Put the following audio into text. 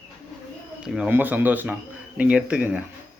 சரிங்களா? ரொம்ப சந்தோஷண்ணா. நீங்கள் எடுத்துக்கோங்க.